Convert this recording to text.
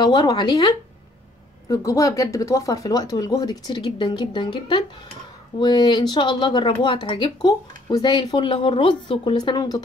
دوروا عليها وتجيبوها، بجد بتوفر في الوقت والجهد كتير جدا جدا جدا. وان شاء الله جربوها تعجبكم. وزي الفل اهو الرز، وكل سنة وأنتم.